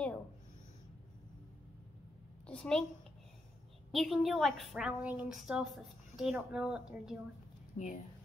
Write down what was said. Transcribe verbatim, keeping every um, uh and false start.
Just make, you can do like frowning and stuff if they don't know what they're doing. Yeah.